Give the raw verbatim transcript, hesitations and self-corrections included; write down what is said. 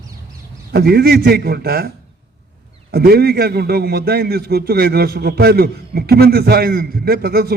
అది ఏది చేయకుండా, అదేమీ కాకుండా ఒక ముద్దాయిని తీసుకొచ్చి ఒక ఐదు లక్షల రూపాయలు ముఖ్యమంత్రి సహాయం అంటే ప్రజల.